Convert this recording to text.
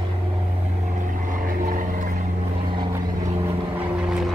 (no speech)